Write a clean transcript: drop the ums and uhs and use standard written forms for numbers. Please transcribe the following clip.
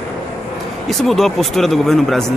Isso mudou a postura do governo brasileiro?